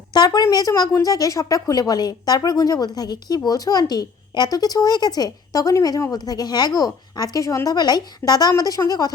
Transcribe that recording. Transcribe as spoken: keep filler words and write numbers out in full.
তারপরে মেজমা গুঞ্জাকে সবটা খুলে বলে। তারপরে গুঞ্জা বলতে থাকে, কি বলছো আন্টি, এত কিছু হয়ে গেছে? তখনই মেজমা বলতে থাকে, হ্যাঁ গো, আজকে সন্ধ্যাবেলায় দাদা আমাদের সঙ্গে কথা।